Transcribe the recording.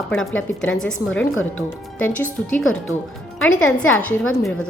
आपण आपल्या पितरांचे स्मरण करतो, त्यांची स्तुती करतो आणि त्यांचे आशीर्वाद मिळवत.